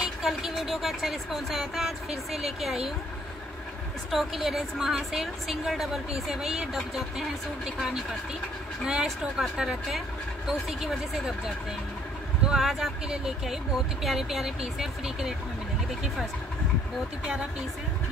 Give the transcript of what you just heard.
कल की वीडियो का अच्छा रिस्पॉन्स आया था, आज फिर से लेके आई हूँ stock clearance महासेल। Single double piece है भाई, ये दब जाते हैं, सूट दिखा नहीं पाती, नया स्टॉक आता रहता है तो उसी की वजह से दब जाते हैं। तो आज आपके लिए लेके आई, बहुत ही प्यारे प्यारे पीस है और फ्री के रेट में मिलेंगे। देखिए फर्स्ट बहुत ही प्यारा पीस है।